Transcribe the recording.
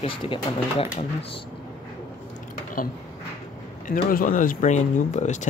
Just to get my money back on this. And there was one that was brand new, but it was